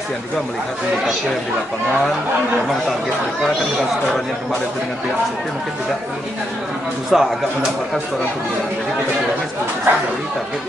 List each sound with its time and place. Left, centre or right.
7.1 s a man's voice: centre
9.9 s speech: right